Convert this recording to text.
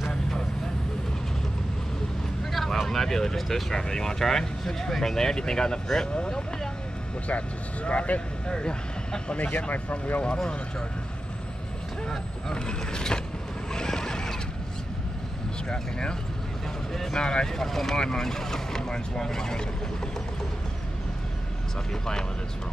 Wow, we might be able to just toe strap it. You want to try? From there, do you think I got enough grip? What's that? Just strap it? Yeah. Let me get my front wheel up. On the charger. I don't need it. Can you strap me now? If not, I'll pull mine. Mine's longer than yours, I think. So I've been playing with this for a